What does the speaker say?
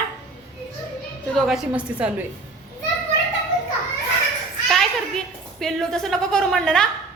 ते दोघांची मस्ती चालू आहे. काय करते पिल्लू? तसं नको करू म्हणलं ना.